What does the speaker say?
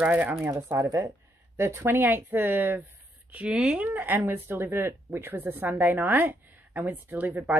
Wrote it on the other side of it. The 28th of June, and was delivered, which was a Sunday night, and was delivered by